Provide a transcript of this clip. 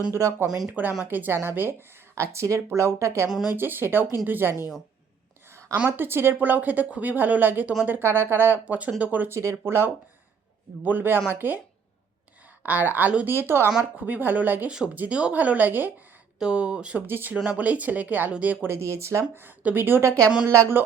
বন্ধুরা কমেন্ট করে আমাকে জানাবে। আর চিড়ের পোলাওটা কেমন হয়েছে সেটাও কিন্তু জানিও। আমার তো চিড়ের পোলাও খেতে খুবই ভালো লাগে। তোমাদের কারা কারা পছন্দ করো চিড়ের পোলাও বলবে আমাকে। আর আলু দিয়ে তো আমার খুবই ভালো লাগে, সবজি দিয়েও ভালো লাগে। তো সবজি ছিল না বলেই ছেলেকে আলু দিয়ে করে দিয়েছিলাম। তো ভিডিওটা কেমন লাগলো?